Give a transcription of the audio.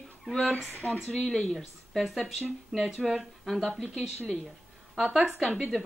works on three layers: perception, network, and application layer. Attacks can be divided.